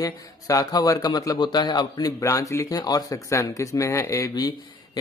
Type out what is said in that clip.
शाखा वर्ग का मतलब होता है आप अपनी ब्रांच लिखें और सेक्शन किसमें है, A B।